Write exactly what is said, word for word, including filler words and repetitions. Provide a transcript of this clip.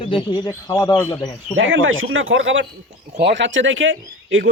দেখি যে খাওয়া দাওয়াগুলো দেখেন, শুকনো খড় দেখেন ভাই, শুকনা খড় খাবার খড় খাচ্ছে দেখে এই।